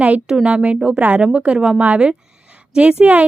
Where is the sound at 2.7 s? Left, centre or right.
Right.